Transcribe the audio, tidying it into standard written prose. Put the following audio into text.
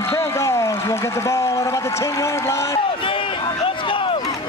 Bulldogs will get the ball at about the 10-yard line. Let's go!